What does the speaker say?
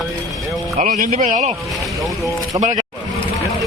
હાલો જયંતિભાઈ, હાલો તમારે.